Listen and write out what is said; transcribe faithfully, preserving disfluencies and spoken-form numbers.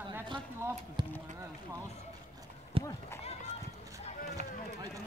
Ne prati loptu, ne, uspavao se.